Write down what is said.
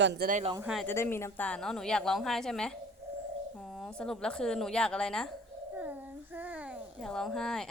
ก่อนจะได้ร้องไห้จะได้มีน้ำตาเนาะหนูอยากร้องไห้ใช่ไหม อ๋อสรุปแล้วคือหนูอยากอะไรนะ ร้องไห้ อยากร้องไห้